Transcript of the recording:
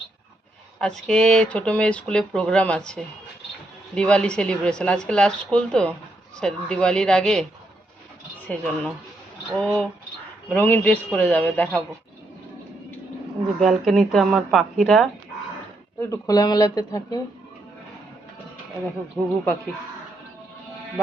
আজকে ছোটো মেয়ের স্কুলে প্রোগ্রাম আছে, দিওয়ালি সেলিব্রেশন। আজকে লাস্ট স্কুল তো দিওয়ালির আগে, সেই জন্য ও রঙিন ড্রেস পরে যাবে, দেখাবো। যে ব্যালকনিতে আমার পাখিরা একটু খোলামেলাতে থাকে। দেখো ঘুঘু পাখি।